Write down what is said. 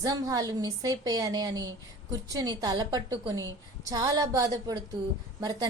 Exam hall miss అయిపోయానే అని కూర్చుని తల పట్టుకుని చాలా బాధపడుతూ మరి తన.